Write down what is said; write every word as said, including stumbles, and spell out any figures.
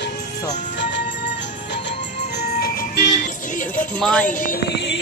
So, this is my.